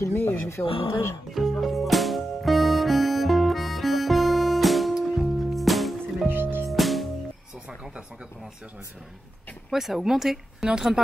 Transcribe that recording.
Filmer et je vais faire au montage. C'est magnifique. 150 à 180 sièges maximum. Ouais, ça a augmenté. On est en train de parler.